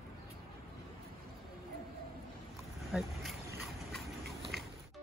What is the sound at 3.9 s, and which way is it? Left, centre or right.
Horse, centre.